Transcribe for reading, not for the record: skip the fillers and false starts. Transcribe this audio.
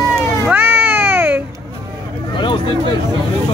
Ouais. Voilà, on se dépêche.